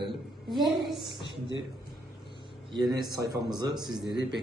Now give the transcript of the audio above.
Veririz. Şimdi yeni sayfamızı sizleri bekliyoruz.